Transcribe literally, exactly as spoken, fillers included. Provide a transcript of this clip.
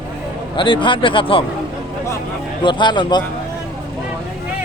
อันนี้ผ่านไปครับท่อง ตรวจผ่านแล้วบ่